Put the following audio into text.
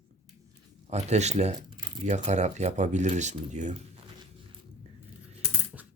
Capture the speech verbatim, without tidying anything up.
Ateşle yakarak yapabiliriz mi diyor.